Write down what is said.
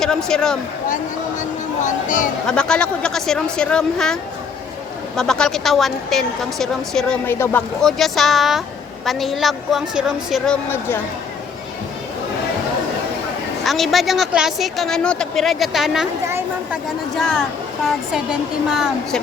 Sirom-sirom? One ano man, ma'am, 110. Mabakal ako dya ka sirom-sirom, ha. Mabakal kita 110 kang sirom-sirom. Ay daw bag-o dya sa panilag ko ang sirom-sirom nga dya. Ang iba dya nga klase kang ano, tagpira dya tana? Dya ay, ma'am, tag ano dya, tag 70, ma'am.